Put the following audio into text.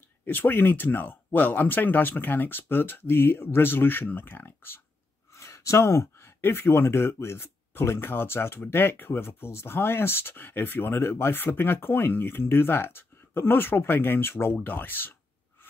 It's what you need to know. Well, I'm saying dice mechanics, but the resolution mechanics. So, if you want to do it with pulling cards out of a deck, whoever pulls the highest. If you want to do it by flipping a coin, you can do that. But most role-playing games roll dice.